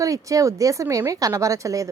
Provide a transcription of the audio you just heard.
ఇచ్చే ఉద్దేశమేమీ కనబరచలేదు.